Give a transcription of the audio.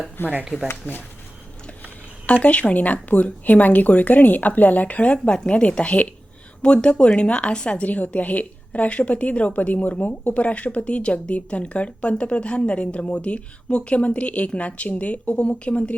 मराठी बातम्या. आकाशवाणी नागपूर. हेमांगी कुलकर्णी आपल्याला ठळक बातम्या देत आहे. बुद्ध पौर्णिमा आज साजरी होते आहे. राष्ट्रपती द्रौपदी मुर्मू, उपराष्ट्रपती जगदीप धनखड, पंतप्रधान नरेंद्र मोदी, मुख्यमंत्री एकनाथ शिंदे, उपमुख्यमंत्री.